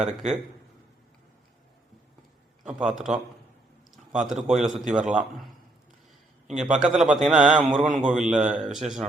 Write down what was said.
இருக்குது. பார்த்துட்டோம். பார்த்துட்டு கோயிலை சுற்றி வரலாம். இங்கே பக்கத்தில் பார்த்தீங்கன்னா முருகன் கோவிலில் விசேஷம்.